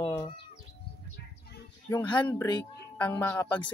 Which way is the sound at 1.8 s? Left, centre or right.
Centre.